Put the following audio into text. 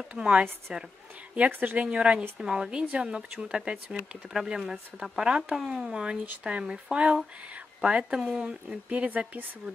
Мастер. Я, к сожалению, ранее снимала видео, но почему-то опять у меня какие-то проблемы с фотоаппаратом, нечитаемый файл, поэтому перезаписываю.